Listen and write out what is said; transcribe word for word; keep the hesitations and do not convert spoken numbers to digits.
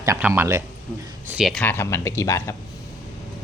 จับทำหมันเลย เสียค่าทำหมันไปกี่บาทครับ